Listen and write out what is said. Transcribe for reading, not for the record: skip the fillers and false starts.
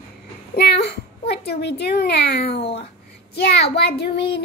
Now, what do we do now? Yeah, what do we